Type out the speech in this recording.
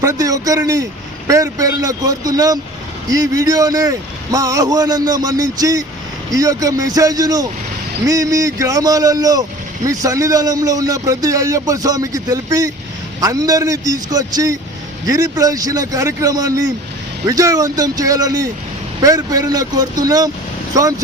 ప్రతి ఒక్కరిని పేరు పేరున కోరుతున్నాం. ఈ వీడియోనే మా ఆహ్వానంగా మన్నించి ఈ యొక్క మెసేజ్ను మీ మీ గ్రామాలలో మీ సన్నిధానంలో ఉన్న ప్రతి అయ్యప్ప స్వామికి తెలిపి అందరినీ తీసుకొచ్చి గిరి ప్రదక్షిణ కార్యక్రమాన్ని విజయవంతం చేయాలని పేరు పేరున కోరుతున్నాం. స్వామి.